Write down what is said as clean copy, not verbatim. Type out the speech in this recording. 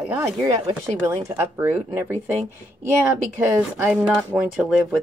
God, you're actually willing to uproot and everything. Yeah, because I'm not going to live with